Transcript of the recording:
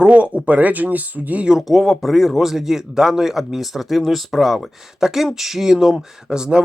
Про упередженість судді Юркова при розгляді даної адміністративної справи. Таким чином, з